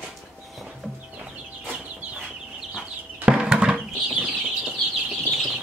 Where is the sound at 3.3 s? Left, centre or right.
Centre.